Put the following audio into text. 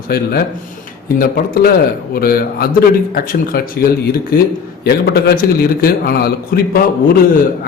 சைடில் இந்த படத்தில் ஒரு அதிரடி ஆக்ஷன் காட்சிகள் இருக்குது, ஏகப்பட்ட காட்சிகள் இருக்குது. ஆனால் அதில் குறிப்பாக ஒரு